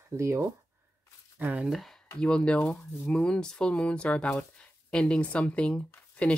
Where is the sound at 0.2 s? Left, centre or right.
Right.